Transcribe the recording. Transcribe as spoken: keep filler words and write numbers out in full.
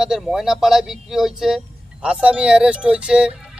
আপনাদের ময়নাপাড়ায় বিক্রি হয়েছে, আসামি অ্যারেস্ট হয়েছে।